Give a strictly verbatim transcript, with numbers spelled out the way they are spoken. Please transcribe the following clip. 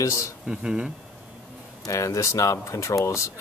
Mm-hmm. And this knob controls.